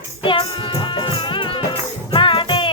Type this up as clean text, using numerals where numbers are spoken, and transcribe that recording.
నిత్యం.